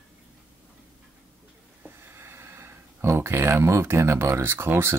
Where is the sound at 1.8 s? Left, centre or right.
Right.